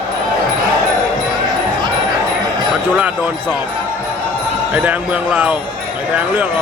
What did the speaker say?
มัจจุราชโดนสอบ ไอ้แดงเมืองลาวไอ้แดงเลือก